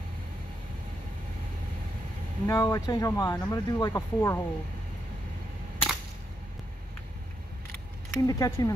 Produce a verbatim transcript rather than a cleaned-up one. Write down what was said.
No, I changed my mind. I'm gonna do like a four hole. Seem to catch him in.